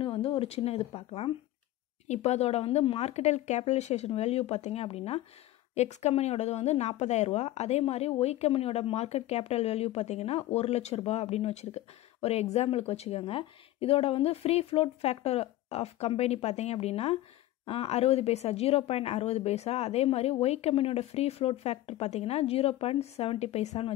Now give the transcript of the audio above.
வந்து ஒரு சின்ன இது பார்க்கலாம். இப்போ அதோட வந்து market capitalisation value பார்த்தீங்க அப்படின்னா எக்ஸ் கம்பெனியோடது வந்து 40,000 ரூபா. அதே மாதிரி ஒய் கம்பெனியோட market capital value பார்த்தீங்கன்னா 1 லட்ச ரூபா அப்படின்னு வச்சுருக்கு. ஒரு எக்ஸாம்பிளுக்கு வச்சுக்கோங்க. இதோட வந்து free float factor of company பார்த்தீங்க அப்படின்னா 60 பைசா, 0.60 பைசா. அதே மாதிரி ஒய் கம்பெனியோட free float factor பார்த்தீங்கன்னா 0.70 பைசான்னு.